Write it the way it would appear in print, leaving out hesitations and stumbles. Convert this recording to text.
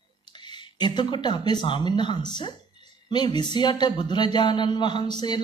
එතකොට අපේ ස්වාමීන් වහන්සේ මේ 28 බුදුරජාණන් වහන්සේලා.